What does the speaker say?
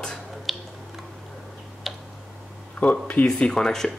Oh, PC connection.